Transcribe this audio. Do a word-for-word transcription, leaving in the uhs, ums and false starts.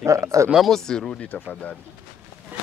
Ah, ah, mama usirudi tafadhali.